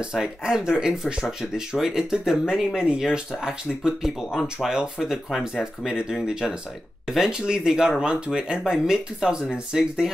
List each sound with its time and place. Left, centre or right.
0.1 s speech: centre